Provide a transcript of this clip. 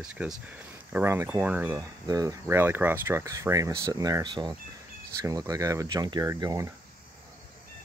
Because around the corner the rallycross truck's frame is sitting there, so it's just gonna look like I have a junkyard going.